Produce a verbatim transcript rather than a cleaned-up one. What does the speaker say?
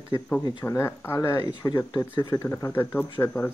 Pogniecione, ale jeśli chodzi o te cyfry, to naprawdę dobrze, bardzo.